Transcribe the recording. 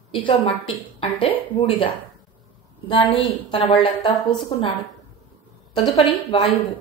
ఇక మట్టి అంటే బూడిద, దాన్ని తన వాళ్ళంతా పూసుకున్నాడు. తదుపరి వాయువు.